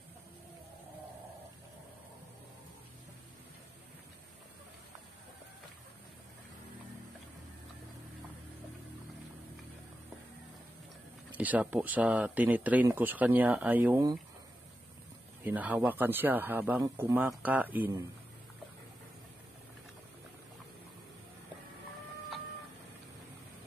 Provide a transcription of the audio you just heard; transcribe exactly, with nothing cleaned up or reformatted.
Isa po sa tinitrain ko sa kanya ay yung hinahawakan siya habang kumakain.